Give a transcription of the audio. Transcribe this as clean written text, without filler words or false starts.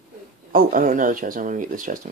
Oh, another chest. I'm going to get this chest.